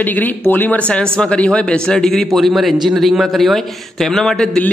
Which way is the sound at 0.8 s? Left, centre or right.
Left.